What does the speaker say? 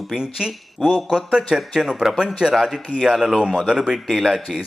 చూపించి ఓ కొత్త చర్చను ప్రపంచ రాజకీయాలలో మొదలుపెట్టేలా చేసి.